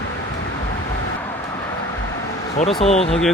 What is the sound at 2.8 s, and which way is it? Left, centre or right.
Speech, left.